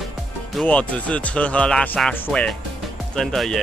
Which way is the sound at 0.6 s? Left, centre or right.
Centre.